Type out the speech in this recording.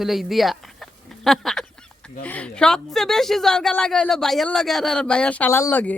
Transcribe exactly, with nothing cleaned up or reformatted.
হইলো দিয়া। সবচেয়ে বেশি জরগা লাগে হইলো ভাইয়ের লগে আর আর ভাইয়ের শালার লগে।